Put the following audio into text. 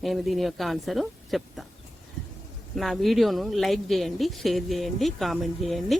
నేను దీని యొక్క ఆన్సరు చెప్తా. నా వీడియోను లైక్ చేయండి, షేర్ చేయండి, కామెంట్ చేయండి.